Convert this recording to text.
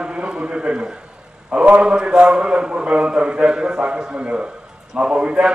ಕೂತಿರ್ತೇವೆ ನೀವು. ಹಲವಾರು ಮಂದಿ ಧಾರವಾಡದಲ್ಲಿ ನಮ್ಮ ಕೂಡ ಬೆಳೆದಂತ ವಿದ್ಯಾರ್ಥಿಗಳು ಸಾಕಷ್ಟು ಮಂದಿ ಅದಾರ. ನಾವೊಬ್ಬ ವಿದ್ಯಾರ್ಥಿ.